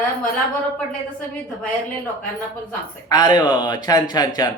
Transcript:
मला बरं पडलंय तसं मी बाहेरल्या लोकांना पण सांगतोय. अरे वा वा, छान छान छान.